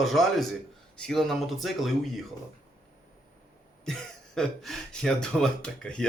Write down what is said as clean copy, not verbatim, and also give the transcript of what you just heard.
Жалюзі, сіла на мотоцикл і уїхала. Я думаю, така, я.